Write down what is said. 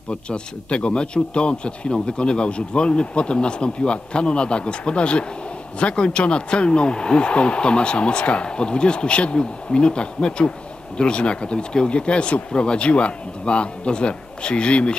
Podczas tego meczu to on przed chwilą wykonywał rzut wolny, potem nastąpiła kanonada gospodarzy, zakończona celną główką Tomasza Moskala. Po 27 minutach meczu drużyna katowickiego GKS-u prowadziła 2-0. Przyjrzyjmy